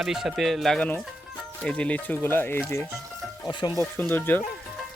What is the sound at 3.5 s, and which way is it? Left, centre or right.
Speech, left.